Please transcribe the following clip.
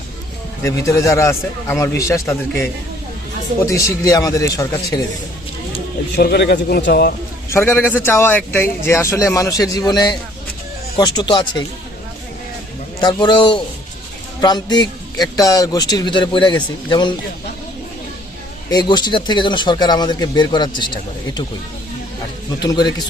যে ভিতরে যারা আছে, আমার বিশ্বাস তাদেরকে অতি শীঘ্রই আমাদের এই সরকার ছেড়ে দেবে। সরকারের কাছে কোনো চাওয়া? সরকারের কাছে চাওয়া একটাই যে আসলে মানুষের জীবনে কষ্ট তো আছেই, তারপরেও প্রান্তিক একটা গোষ্ঠীর ভিতরে পড়ে গেছি, যেমন এই গোষ্ঠীটার থেকে যেন সরকার আমাদেরকে বের করার চেষ্টা করে, এটুকুই। আর নতুন করে কিছু।